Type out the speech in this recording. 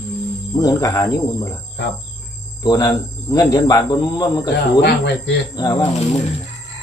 มือมันก็หานิ้วมันบ่ล่ะ ครับ ตัวนั้นเงินเหรียญบาทบนมันก็ศูนย์ ว่างไว้ติ ว่างมันมือ